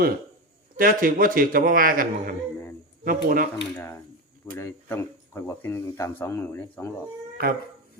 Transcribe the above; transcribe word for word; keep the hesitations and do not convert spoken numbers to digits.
แต่ถือว่าถือกับว่าว่ากันมั้งครับ แม่น เนาะปูเนาะ ธรรมดาผู้ใดต้องคอยบอกที่นึงตามสองมือเลยสองรอบ ครับ